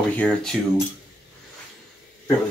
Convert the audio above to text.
Over here to Beverly.